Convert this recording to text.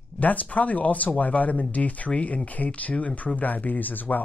That's probably also why vitamin D3 and K2 improve diabetes as well.